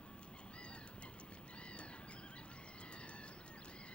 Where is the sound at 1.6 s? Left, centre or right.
Left.